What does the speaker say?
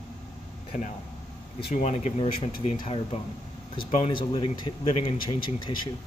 canal, because we want to give nourishment to the entire bone, because bone is a living and changing tissue.